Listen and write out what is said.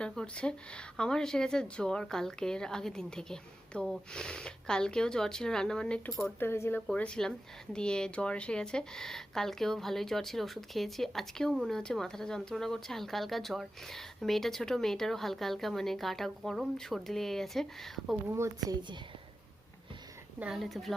করছে। আমার এসে গেছে জ্বর কালকের আগের দিন থেকে। তো কালকেও জ্বর ছিল, রান্নাবান্না একটু করতে হয়েছিল, করেছিলাম, দিয়ে জ্বর এসে গেছে। কালকেও ভালোই জ্বর ছিল, ওষুধ খেয়েছি। আজকেও মনে হচ্ছে মাথাটা যন্ত্রণা করছে, হালকা হালকা জ্বর। মেয়েটা ছোটো, মেয়েটারও হালকা হালকা মানে গাটা গরম, সর্দি লেগে গেছে, ও ঘুমোচ্ছে এই যে, নাহলে তো।